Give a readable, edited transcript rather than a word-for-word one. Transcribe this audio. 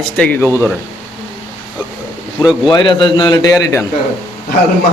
সাইজটা কি কবুতরের? পুরো গোয়াইরা সাইজ, না হলে টেয়ার রিটার্ন। আর।